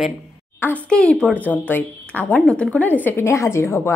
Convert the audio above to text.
আজকে এই পর্যন্তই, আবার নতুন কোনো রেসিপি নিয়ে হাজির হব।